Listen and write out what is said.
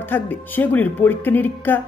থাকবে সেগুলির পরীক্ষা নিরীক্ষা।